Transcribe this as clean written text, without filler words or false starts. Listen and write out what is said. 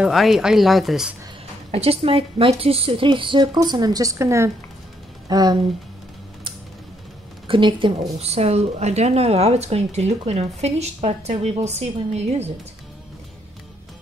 I love this. I just made 2, 3 circles, and I'm just gonna connect them all. So I don't know how it's going to look when I'm finished, but we will see when we use it.